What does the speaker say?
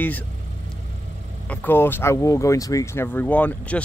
Of course, I will go into each and every one. Just